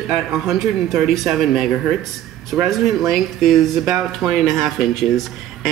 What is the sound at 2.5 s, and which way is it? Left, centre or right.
Speech, centre.